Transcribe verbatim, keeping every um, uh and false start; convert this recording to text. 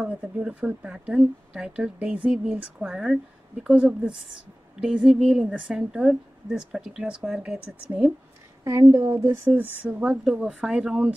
With a beautiful pattern titled Daisywheel Square. Because of this daisy wheel in the center, this particular square gets its name. And uh, this is worked over five rounds.